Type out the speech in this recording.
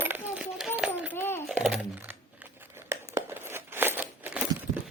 কেটে যাবে। হুম।